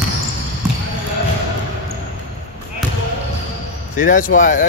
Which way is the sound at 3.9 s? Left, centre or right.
Left.